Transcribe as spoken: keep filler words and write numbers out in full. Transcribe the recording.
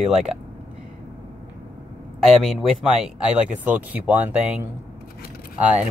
Like, I mean, with my, I like this little coupon thing, uh, and